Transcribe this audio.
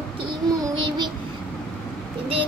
की मूवी भी।